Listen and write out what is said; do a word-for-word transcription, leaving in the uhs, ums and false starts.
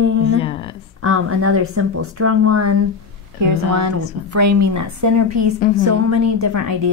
Yes. Um, another simple strung one. Here's one, Love this one. framing that centerpiece. Mm-hmm. So many different ideas.